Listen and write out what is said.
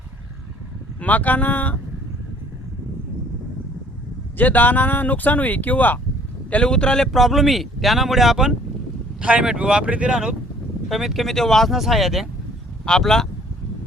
मकाना जे दानानं नुकसान होई किंवा त्याला उतराले प्रॉब्लेम येई, त्यामुळे आपण थायमेट बी वापरी दिला. कमीत कमी ते वासना सहाय्य ते आपला.